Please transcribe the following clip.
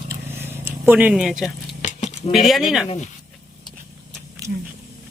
পনির নিয়েছে, বিরিয়ানি না।